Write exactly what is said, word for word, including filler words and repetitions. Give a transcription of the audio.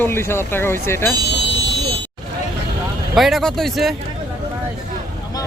চল্লিশ হাজার টাকা হয়েছে এটা। ভাই, এটা কত হয়েছে?